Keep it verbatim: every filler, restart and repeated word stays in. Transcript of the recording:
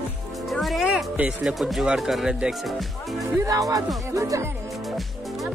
इसलिए कुछ जुगाड़ कर रहे हैं, देख सकते।